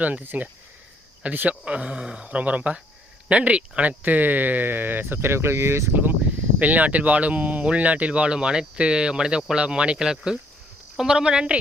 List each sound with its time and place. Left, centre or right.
0.0 s speech: right
1.6 s speech: right
5.9 s speech: right
6.6 s speech: right